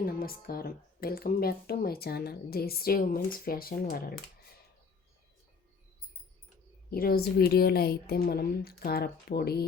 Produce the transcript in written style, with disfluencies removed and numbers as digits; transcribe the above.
నమస్కారం. Welcome back to my channel Jayashree women's fashion world. ఈరోజు వీడియోలో అయితే మనం కారపొడి.